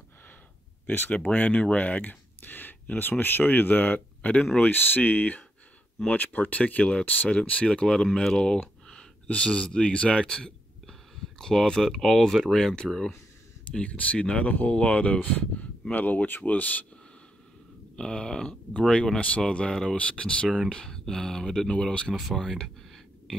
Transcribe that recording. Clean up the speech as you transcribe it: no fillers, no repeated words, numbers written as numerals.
Basically a brand new rag. And I just want to show you that I didn't really see much particulates. I didn't see like a lot of metal. This is the exact cloth that all of it ran through. And you can see not a whole lot of metal, which was great when I saw that. I was concerned. I didn't know what I was going to find.